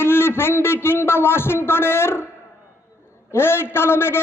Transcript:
দিল্লি, ফিন্ডি কিংবা ওয়াশিংটনের এই কালো মেঘের।